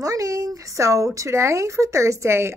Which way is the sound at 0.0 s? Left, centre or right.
Right.